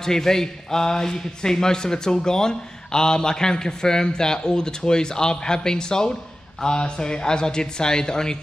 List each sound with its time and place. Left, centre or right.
0.0 s speech: centre